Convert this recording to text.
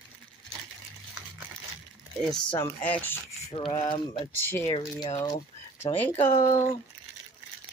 Is some extra material. Twinkle.